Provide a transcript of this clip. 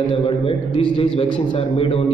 The worldwide. These days vaccines are made on the